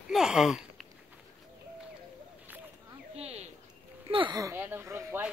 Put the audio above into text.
No. No.